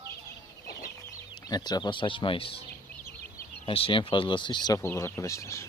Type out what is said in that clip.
Etrafa saçmayız. Her şeyin fazlası israf olur arkadaşlar.